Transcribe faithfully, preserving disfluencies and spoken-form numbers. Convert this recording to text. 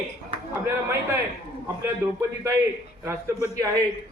आपल्याला माहीत आहे, आपल्या द्रौपदीताई राष्ट्रपती आहेत.